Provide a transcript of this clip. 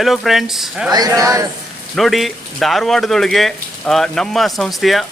Hello friends, ನೋಡಿ, ಧಾರವಾಡದೊಳಗೆ ನಮ್ಮ ಸಂಸ್ಥೆಯ.